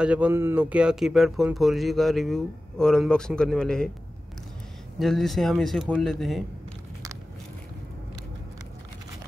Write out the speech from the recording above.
आज अपन Nokia keypad phone 4G का review और अनबॉक्सिंग करने वाले हैं। जल्दी से हम इसे खोल लेते हैं।